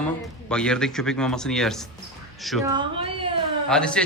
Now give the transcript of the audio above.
Bak yerdeki köpek mamasını yersin. Şu. Ya hayır. Hadi seç.